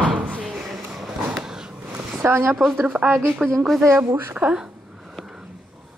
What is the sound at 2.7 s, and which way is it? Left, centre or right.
Speech, right.